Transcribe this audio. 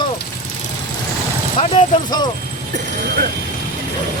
350۔